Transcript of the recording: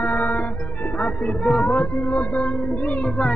අපි දොහොත් මුදුන්.